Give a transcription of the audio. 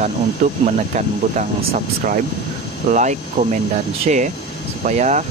Untuk menekan butang subscribe, like, komen dan share supaya